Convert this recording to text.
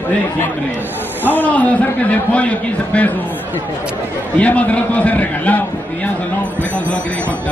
De diciembre. Vámonos, acérquense el pollo, 15 pesos. Y ya más de rato va a ser regalado, porque ya no se va a querer ir para.